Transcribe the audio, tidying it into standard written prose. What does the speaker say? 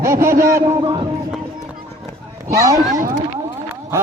দেখা যাক। ফার্স্ট।